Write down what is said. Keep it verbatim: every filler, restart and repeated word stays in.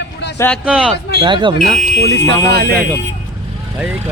Pack up. Pack up ना? Police काका आले. पॅकअप. भाई.